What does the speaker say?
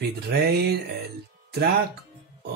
Pit Rail, el track.